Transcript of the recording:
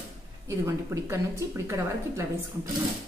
ఇదిగోండి ఇప్పుడు ఇక్కడ నుంచి ఇప్పుడు ఇక్కడ వరకు ఇట్లా వేసుకుంటున్నాను.